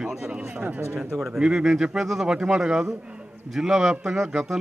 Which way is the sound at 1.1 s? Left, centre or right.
Centre.